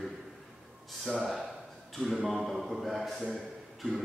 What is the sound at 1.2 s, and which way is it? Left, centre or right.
A man's voice, centre.